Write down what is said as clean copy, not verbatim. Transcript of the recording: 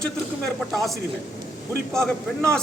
லட்சத்திற்கும் மேற்பட்ட ஆசிரியர்கள், குறிப்பாக பெண்.